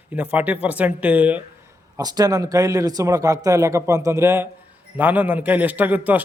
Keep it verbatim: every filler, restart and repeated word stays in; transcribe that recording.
ಇನ್ನು forty percent ಅಷ್ಟೇ ನನ್ನ ಕೈಯಲ್ಲಿ ರಿಸೀವ್ ಮಾಡೋಕೆ ಆಗ್ತಾಯಿಲ್ಲ. ಯಾಕಪ್ಪ ಅಂತಂದರೆ ನಾನು ನನ್ನ ಕೈಲಿ ಎಷ್ಟಾಗುತ್ತೋ ಅಷ್ಟು.